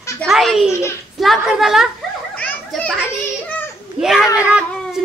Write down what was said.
हाय, सलाम कर डाला। जापानी। ये है मेरा।